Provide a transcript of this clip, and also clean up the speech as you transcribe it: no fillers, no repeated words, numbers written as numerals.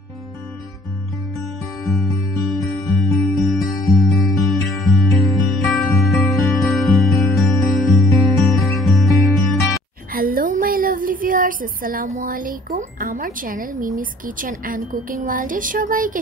Hello my lovely viewers, আসসালামু আলাইকুম। আমার channel Mimi's kitchen and cooking ওয়ার্ল্ডে সবাইকে।